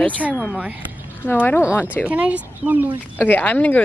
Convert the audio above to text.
Let me try one more. No, I don't want to. Can I just one more? Okay, I'm going to go.